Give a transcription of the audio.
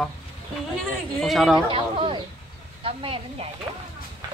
Không sao đâu. Comment nó nhảy.